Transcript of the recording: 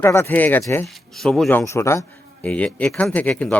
থেকে গেছে সবুজ অংশটা, এই যে এখান থেকে কিন্তু।